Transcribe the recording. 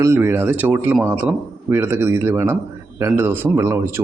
വീഴാതെ ചുവട്ടിൽ മാത്രം വീഴത്തക്ക രീതിയിൽ വേണം 2 ദിവസം വെള്ളം ഒഴിച്ചു.